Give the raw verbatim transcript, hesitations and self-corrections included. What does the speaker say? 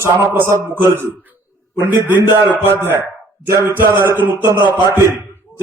श्यामाप्रसाद मुखर्जी, पंडित दीनदयाळ उपाध्याय, ज्या विचारधारेतून उत्तमराव पाटील.